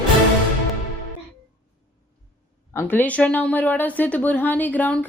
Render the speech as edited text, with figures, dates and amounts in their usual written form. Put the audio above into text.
અંકલેશ્વરના ઉમરવાડા સ્થિત બુરહાની ગ્રાઉન્ડ.